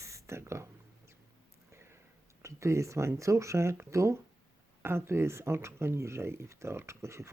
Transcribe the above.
Z tego. Czyli tu jest łańcuszek, tu, a tu jest oczko niżej i w to oczko się.